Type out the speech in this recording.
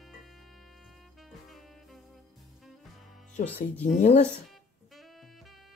Все соединилось.